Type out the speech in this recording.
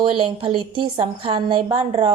ยแหล่งผลิตที่สำคัญในบ้านเรา